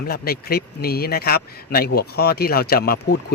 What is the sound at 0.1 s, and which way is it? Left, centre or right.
Speech, left.